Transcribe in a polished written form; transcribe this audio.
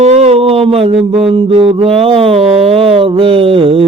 আমার বন্ধুরা রে।